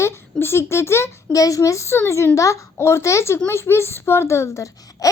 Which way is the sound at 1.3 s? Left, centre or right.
Left.